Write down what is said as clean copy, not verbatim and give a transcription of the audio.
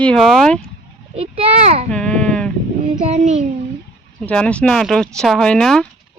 কি হয়? এটা জানি। জানিস না? এটা উচ্ছা হয় না?